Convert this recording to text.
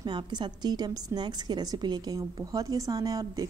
मैं आपके साथ T time snacks की रेसिपी लेके आई हूँ। बहुत ही आसान है और।